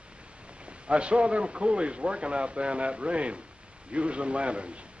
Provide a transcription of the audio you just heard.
I saw them coolies working out there in that rain, using lanterns.